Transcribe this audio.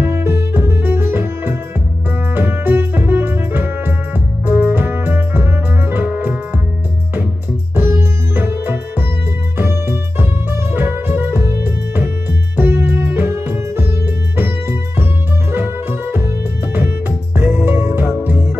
Eva.